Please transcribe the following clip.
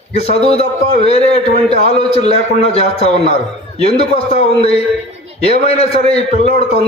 ఇక చదువు తప్ప వేరే ఎటువంటి ఆలోచన లేకుండా చేస్తూ ఉన్నారు. ఎందుకు వస్తూ ఉంది? ఏమైనా సరే ఈ పిల్లోడు.